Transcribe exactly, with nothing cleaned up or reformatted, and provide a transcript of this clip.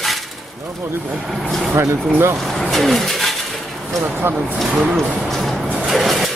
然后你光拍那重量，让他看那几个日。